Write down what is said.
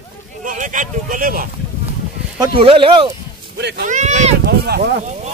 บอกรายการจูบกันเลยบ่ เขาจูบเลยแล้ว บ่ได้เขาไม่เขาบ่